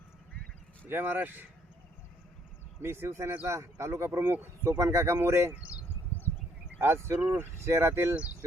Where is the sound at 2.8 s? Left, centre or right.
Right.